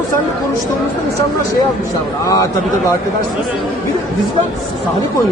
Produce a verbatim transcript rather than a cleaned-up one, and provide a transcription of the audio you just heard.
Seninle konuştuğumuzda insanlar şey yazmışlar bana. Aa tabii tabii arkadaşsınız. Bir de diziden sahne koymuş.